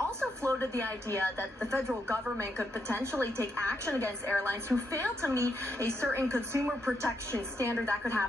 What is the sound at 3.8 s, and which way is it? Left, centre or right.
A woman's voice, right.